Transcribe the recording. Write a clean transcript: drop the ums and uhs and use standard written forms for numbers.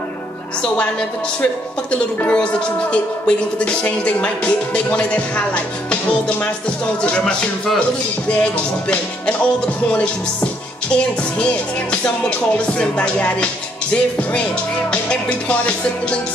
So I never trip. Fuck the little girls that you hit, waiting for the change they might get. They wanted that highlight from all the monster stones that you chip, all the little bags you beg, and all the corners you sit. Intense. Some would call it symbiotic. Different. And every participle.